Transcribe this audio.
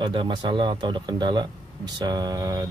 Ada masalah atau ada kendala bisa.